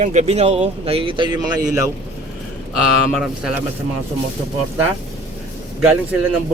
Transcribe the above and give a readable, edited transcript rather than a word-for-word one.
Gabi na oo, nakikita niyo yung mga ilaw. Maraming salamat sa mga sumusuporta. Galing sila ng